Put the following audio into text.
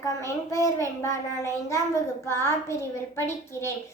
என் பெயர் வெண்பா. நான் 5ஆம் வகுப்பு ஆ பிரிவில் படிக்கிறேன்.